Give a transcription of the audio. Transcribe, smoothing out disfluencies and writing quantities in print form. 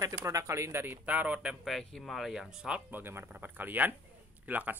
Review produk kali ini dari Taro Tempe Himalayan Salt. Bagaimana pendapat kalian? Silahkan.